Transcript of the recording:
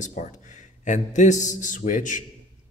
Part. And this switch